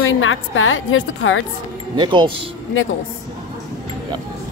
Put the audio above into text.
Doing max bet. Here's the cards. Nickels. Nickels. Yep.